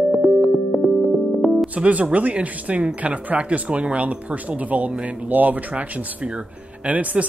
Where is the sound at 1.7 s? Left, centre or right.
Right.